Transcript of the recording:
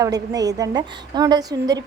അവിടെ ഇരുന്ന് എഴുതുന്നുണ്ട്. നമ്മുടെ സുന്ദരി.